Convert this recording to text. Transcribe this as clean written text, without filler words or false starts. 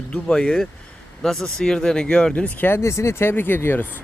Dubay'ı nasıl sıyırdığını gördünüz. Kendisini tebrik ediyoruz.